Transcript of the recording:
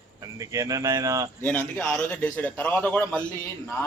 అందుకేనా నాయన. నేను అందుకే ఆ రోజే డిసైడ్. తర్వాత కూడా మళ్ళీ నా.